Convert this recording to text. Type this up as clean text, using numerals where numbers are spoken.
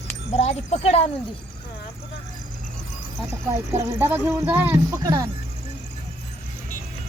बरं, आधी पकड आणून दे. आता काय करा, डबा घेऊन जा आणि पकड आण.